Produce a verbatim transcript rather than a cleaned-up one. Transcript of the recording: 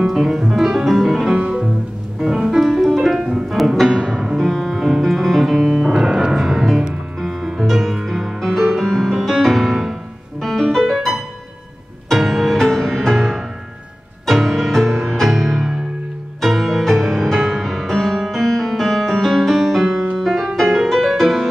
(no speech)